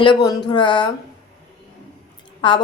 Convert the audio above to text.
Hello বন্ধুরা।